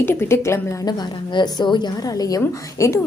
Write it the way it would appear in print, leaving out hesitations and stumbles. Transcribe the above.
வீட்டை விட்டு கிளம்பலான்னு வராங்க. ஸோ யாராலையும் எந்த